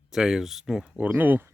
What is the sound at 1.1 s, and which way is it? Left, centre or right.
Speech, right.